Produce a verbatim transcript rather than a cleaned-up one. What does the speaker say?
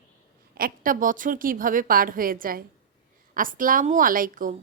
একটা বছর কিভাবে পার হয়ে যায়। আসসালামু আলাইকুম।